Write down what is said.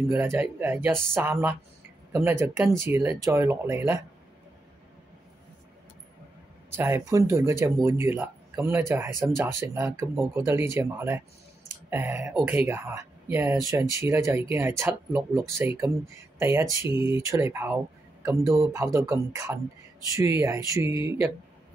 佢啦，就係13啦。咁咧就跟住咧再落嚟咧，就係潘頓嗰隻滿月啦。咁咧就係沈集成啦。咁我覺得呢隻馬咧OK 㗎嚇，因為上次咧就已經係7664，咁第一次出嚟跑，咁都跑到咁近，輸又係輸一。